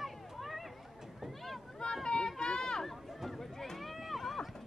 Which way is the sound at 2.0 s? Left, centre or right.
Left.